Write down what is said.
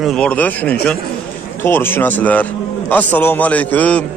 Borda, shuning uchun to'g'ri tushunasizlar. Assalomu alaykum.